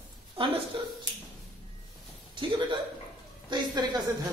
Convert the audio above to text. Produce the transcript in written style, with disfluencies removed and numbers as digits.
Understood? ठीक है बेटा, तो इस तरीका से ध्यान।